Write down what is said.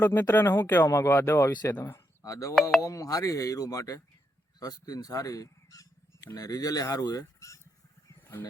ખેડૂત મિત્રને શું કહેવા માંગો આ દવા વિશે તમે? આ દવા ઓમ સારી છે ઈરું માટે, સસ્તી ને સારી અને રિઝલ્ટ સારું છે અને.